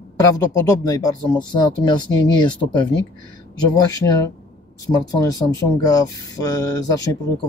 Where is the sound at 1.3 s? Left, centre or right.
Centre.